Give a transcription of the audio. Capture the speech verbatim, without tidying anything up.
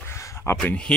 Up in here.